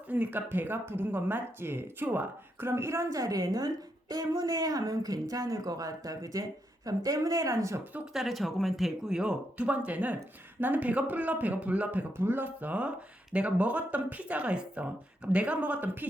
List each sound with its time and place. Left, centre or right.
0.1 s speech: right
8.1 s speech: centre; by 16.0 s right